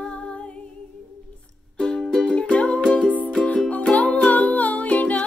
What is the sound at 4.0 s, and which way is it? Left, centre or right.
Music, left.